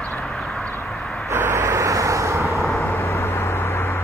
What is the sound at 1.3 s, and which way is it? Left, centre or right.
Vehicle, right.